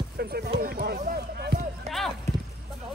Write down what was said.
Xem.